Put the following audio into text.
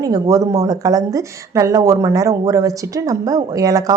நீங்கள் கோதுமை மாவில் கலந்து நல்லா 1 மணி நேரம் ஊற வச்சுட்டு நம்ம ஏலக்காய்.